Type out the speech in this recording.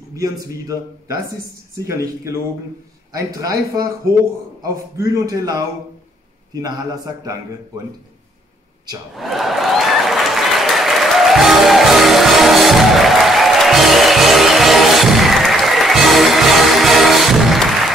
Wir uns wieder, das ist sicher nicht gelogen. Ein Dreifach hoch auf Bühl und Helau. Die Narrhalla sagt Danke und ciao.